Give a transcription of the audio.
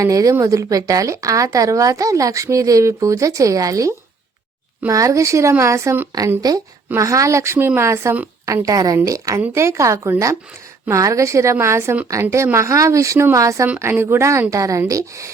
అనేది మొదలు పెట్టాలి. ఆ తర్వాత లక్ష్మీదేవి పూజ చేయాలి. మార్గశిర మాసం అంటే మహాలక్ష్మి మాసం అంటారండి. అంతేకాకుండా మార్గశిర మాసం అంటే మహావిష్ణు మాసం అని కూడా అంటారండి.